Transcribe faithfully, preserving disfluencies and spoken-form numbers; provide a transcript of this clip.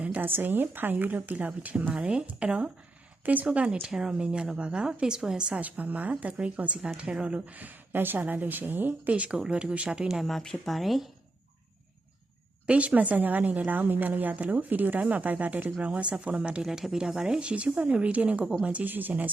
ဒါဆိုရင်ဖိုင်ရွေးလို့ပြီးလောက်ပြီထင်ပါတယ်အဲ့တော့ Facebook ကနေ Tarot မေးမြန်းလိုပါက Facebook ရဲ့ search bar မှာ The Great Godzilla Tarot လို့ရိုက်ရှာလိုက်လို့ရှိရင် page ကိုအလွယ်တကူရှာတွေ့နိုင်မှာဖြစ်ပါတယ်။ Page Messenger ကနေလည်းလာအောင်မေးမြန်းလို့ရတယ်လို့ဗီဒီယိုတိုင်းမှာ Viber, Telegram, WhatsApp ဖုန်းနံပါတ်တွေလည်းထည့်ပေးထားပါတယ်။ YouTube ကနေ reading ကိုပုံမှန်ကြည့်ရှုခြင်းနဲ့